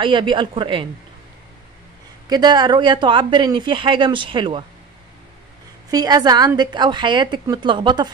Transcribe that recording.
بالقرآن. كده الرؤية تعبر ان في حاجة مش حلوة، في أذى عندك أو حياتك متلخبطة في.